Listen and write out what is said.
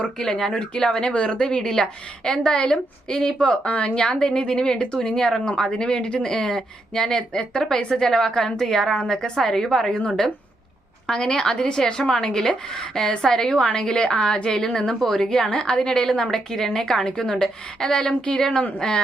പൊറുക്കില്ല, ഞാൻ ഒരിക്കലും അവനെ വെറുതെ വിടില്ല. എന്തായാലും ഇനിയിപ്പോൾ ഞാൻ തന്നെ ഇതിനു വേണ്ടി തുനിഞ്ഞിറങ്ങും, അതിന് വേണ്ടിയിട്ട് ഞാൻ എത്ര പൈസ ചെലവാക്കാനും തയ്യാറാണെന്നൊക്കെ സരയു പറയുന്നുണ്ട്. അങ്ങനെ അതിനുശേഷമാണെങ്കിൽ സരയു ആണെങ്കിൽ ആ ജയിലിൽ നിന്നും പോരുകയാണ്. അതിനിടയിൽ നമ്മുടെ കിരണിനെ കാണിക്കുന്നുണ്ട്. എന്തായാലും കിരണും